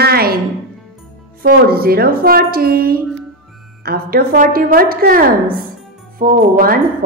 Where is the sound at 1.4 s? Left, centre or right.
Right.